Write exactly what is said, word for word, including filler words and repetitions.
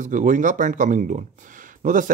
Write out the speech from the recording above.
Going up and coming down. Now the